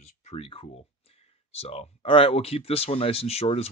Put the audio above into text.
Is pretty cool. So, all right, we'll keep this one nice and short as